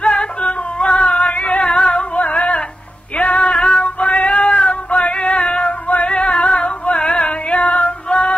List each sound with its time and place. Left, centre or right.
0.0 s singing: left
0.9 s music: centre
1.3 s music: left
1.6 s singing: centre
1.9 s singing: left
3.2 s music: left
3.8 s music: left
4.5 s female singing: left
5.5 s music: left
6.3 s singing: left
6.6 s a sound: left
7.4 s music: left
7.8 s music: left